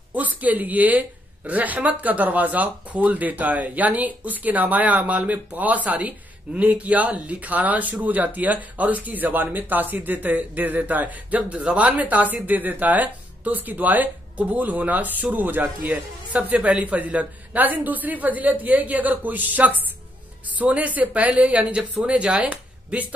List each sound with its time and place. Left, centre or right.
0.1 s a woman's voice: right